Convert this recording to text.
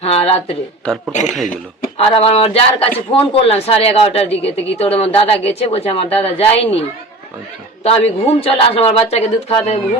হ্যাঁ, রাত্রে। তারপর কোথায় গেল? আর আবার আমার যার কাছে ফোন করলাম 11:30টার দিকে, তো কি তোর আমার দাদা গেছে? বলছে আমার দাদা যায়নি। আচ্ছা। তো আমি ঘুম চলে আসলাম, আমার বাচ্চাকে দুধ খাওয়াতে ঘুম।